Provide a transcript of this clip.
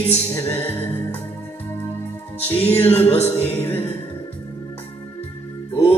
Szemem, csillog az éve.